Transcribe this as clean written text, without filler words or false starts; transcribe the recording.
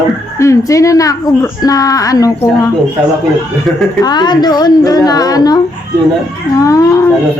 Sino na ano ko? Doon, sama ko. Ah, doon na ano? Doon na. Ah. Ano.